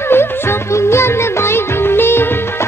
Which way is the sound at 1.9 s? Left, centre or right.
Left.